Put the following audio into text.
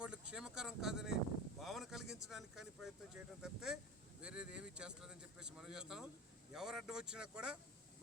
వాళ్ళు క్షేమకరం కాదనే భావన కలిగించడానికి కానీ ప్రయత్నం చేయడం తప్పితే వేరేది ఏమీ చేస్తలేదని చెప్పేసి మనం చేస్తాం. ఎవరు అడ్డు వచ్చినా కూడా.